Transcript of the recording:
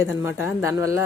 అనమాట. దానివల్ల.